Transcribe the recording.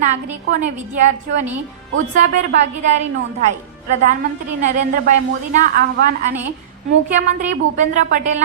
નાગરિકો અને વિદ્યાર્થીઓની ઉત્સાહભેર ભાગીદારી નોંધાઈ. પ્રધાનમંત્રી નરેન્દ્રભાઈ મોદીના આહવાન અને મુખ્યમંત્રી ભૂપેન્દ્ર પટેલના.